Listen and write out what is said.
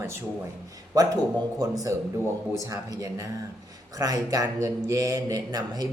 มาช่วย วัตถุมงคลเสริมดวงบูชาพญานาค ใครการเงินแย่แนะนำให้